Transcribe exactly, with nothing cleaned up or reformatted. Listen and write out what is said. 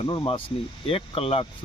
ધનુર્માસની એક કલાક.